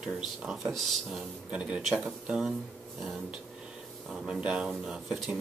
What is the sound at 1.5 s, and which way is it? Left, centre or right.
Speech, centre.